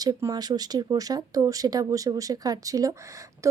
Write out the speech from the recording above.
মা ষষ্ঠীর প্রসাদ, তো সেটা বসে বসে খাচ্ছিল। তো।